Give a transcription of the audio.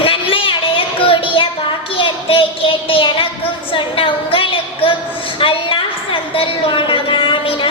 நன்மை அடையக்கூடிய பாக்கியத்தை கேட்ட எனக்கும் சொன்ன உங்களுக்கும் அல்லாஹ் சந்தல்வானாக. ஆமீன்.